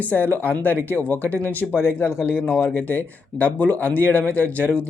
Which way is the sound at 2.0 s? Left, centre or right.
Left.